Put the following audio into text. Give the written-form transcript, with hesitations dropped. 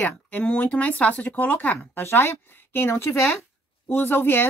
É muito mais fácil de colocar, tá joia? Quem não tiver, usa o viés.